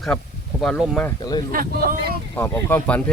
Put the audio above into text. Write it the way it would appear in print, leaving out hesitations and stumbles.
ครับเพราะว่าล่มมากก็เลยลุก หอบเอาความฝัน